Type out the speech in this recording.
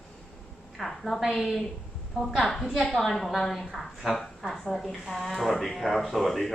ค่ะ เราไป พบกับวิทยากรของเราเลยค่ะ ครับ ค่ะ สวัสดีค่ะ สวัสดีครับ สวัสดี